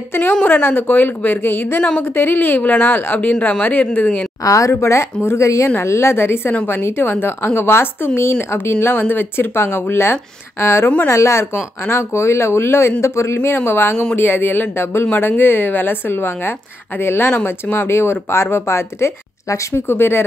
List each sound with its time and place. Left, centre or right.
0.1 s speech: left
1.8 s speech: left
4.5 s speech: left